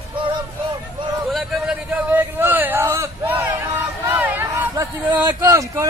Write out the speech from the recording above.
বজাৰ কৰিবলৈ নিজৰ বেগ লৈ আহক। প্লাষ্টিক ব্যৱহাৰ কম কৰক।